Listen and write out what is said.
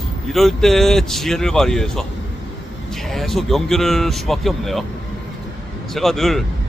이럴 때 지혜를 발휘해서 계속 연결할 수밖에 없네요. 제가 늘